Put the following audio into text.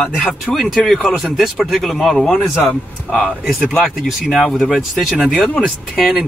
They have two interior colors in this particular model. One is the black that you see now with the red stitching, and the other one is tan and